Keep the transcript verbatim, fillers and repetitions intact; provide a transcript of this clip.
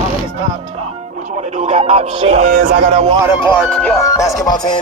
It's popped. What you wanna do? Got options. I got a water park. Basketball team.